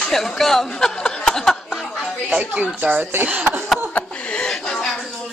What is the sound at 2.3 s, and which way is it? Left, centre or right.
Speech, right.